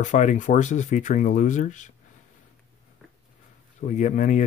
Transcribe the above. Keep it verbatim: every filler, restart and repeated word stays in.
Fighting Forces featuring the Losers. So we get many